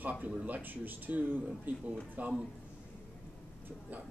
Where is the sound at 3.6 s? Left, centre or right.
Right.